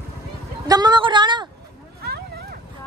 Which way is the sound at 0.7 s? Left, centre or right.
Centre.